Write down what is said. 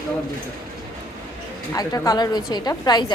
একটা কালার রয়েছে, এটা প্রাইস।